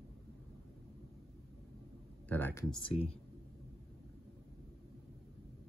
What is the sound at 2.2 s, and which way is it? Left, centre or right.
Speech, centre.